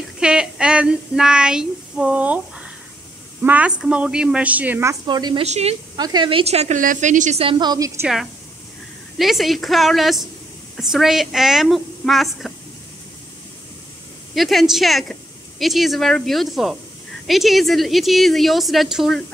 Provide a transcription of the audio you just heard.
KN94 mask molding machine. Mask molding machine. Okay, we check the finished sample picture. This equals 3M mask. You can check. It is very beautiful. It is used to.